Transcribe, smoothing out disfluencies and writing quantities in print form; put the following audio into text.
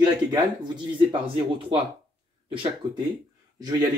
Y égale, vous divisez par 0,3 de chaque côté. Je vais y aller.